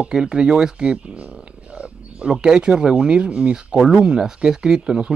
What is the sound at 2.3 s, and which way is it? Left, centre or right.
Speech, centre.